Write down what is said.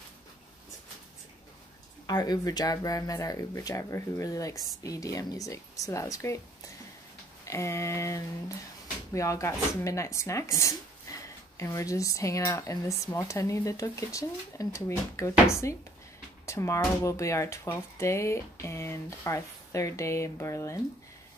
Our Uber driver, I met our Uber driver who really likes EDM music, so that was great. And we all got some midnight snacks, and we're just hanging out in this small tiny little kitchen until we go to sleep. Tomorrow will be our 12th day and our third day in Berlin.